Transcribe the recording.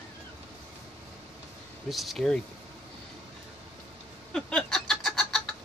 This is scary.